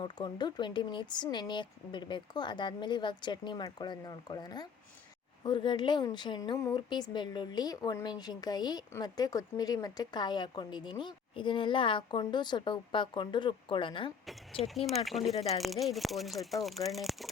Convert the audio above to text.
ನೋಡಿಕೊಂಡು 20 ಮಿನಿಟ್ಸ್ ನೆನೆಯಕ್ಕೆ ಬಿಡಬೇಕು. ಅದಾದಮೇಲೆ ಇವಾಗ ಚಟ್ನಿ ಮಾಡ್ಕೊಳ್ಳೋದು ನೋಡ್ಕೊಳ್ಳೋಣ. ಹುರ್ಗಡ್ಲೆ, ಹುಣಸೆಹಣ್ಣು, 3 ಪೀಸ್ ಬೆಳ್ಳುಳ್ಳಿ, ಒಣಮೆಣ್ಸಿನ್ಕಾಯಿ ಮತ್ತು ಕೊತ್ತಂಬರಿ ಮತ್ತು ಕಾಯಿ ಹಾಕ್ಕೊಂಡಿದ್ದೀನಿ. ಇದನ್ನೆಲ್ಲ ಹಾಕ್ಕೊಂಡು ಸ್ವಲ್ಪ ಉಪ್ಪು ಹಾಕ್ಕೊಂಡು ರುಬ್ಕೊಳ್ಳೋಣ. ಚಟ್ನಿ ಮಾಡ್ಕೊಂಡಿರೋದಾಗಿದೆ. ಇದಕ್ಕೆ ಒಂದು ಸ್ವಲ್ಪ ಒಗ್ಗರಣೆ.